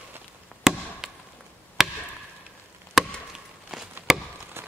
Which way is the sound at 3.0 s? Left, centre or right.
Centre.